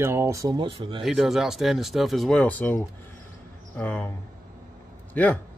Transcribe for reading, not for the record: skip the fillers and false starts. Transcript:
Y'all all so much for that. He does outstanding stuff as well. So, yeah.